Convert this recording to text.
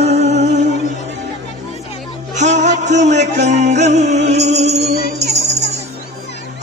हाथ में कंगन।